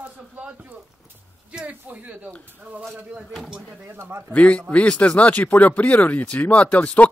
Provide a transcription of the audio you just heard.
Ja sam platio 2.500 eura. Evo, valjda bila je 2.500 jedna marka. Vi ste znači poljoprivrednici, imate li stoke?